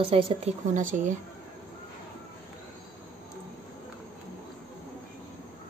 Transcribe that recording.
सा ऐसा थिक होना चाहिए।